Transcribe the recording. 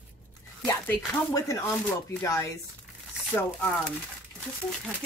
Yeah, they come with an envelope, you guys. So, this one, can I get